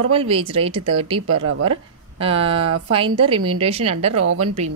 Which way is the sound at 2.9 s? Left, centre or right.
Centre.